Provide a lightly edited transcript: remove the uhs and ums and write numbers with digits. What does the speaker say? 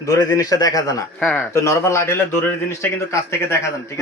দূরের জিনিসটা দেখা যায় না। হ্যাঁ। তো নরমাল লাইট হলে দূরের জিনিসটা কিন্তু কাছ থেকে দেখা যায় না, ঠিক।